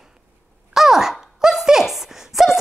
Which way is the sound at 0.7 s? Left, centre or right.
Centre.